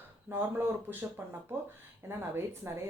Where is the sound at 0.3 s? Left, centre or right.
Right.